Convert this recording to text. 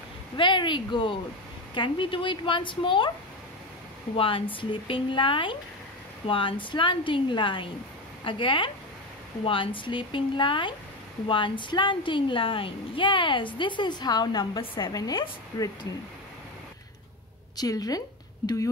Very good. Can we do it once more? One sleeping line, one slanting line. Again, one sleeping line, one slanting line. Yes, this is how number 7 is written. Children, do you